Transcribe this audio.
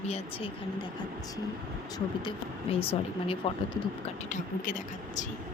আছে এখানে দেখাচ্ছি ছবিতে, এই সরি মানে ফটোতে ধূপকাঠি ঠাকুরকে দেখাচ্ছি।